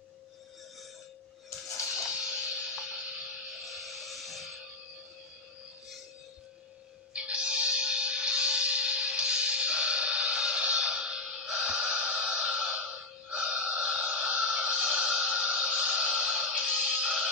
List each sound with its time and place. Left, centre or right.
2.0 s music: centre
3.6 s music: centre
7.2 s music: centre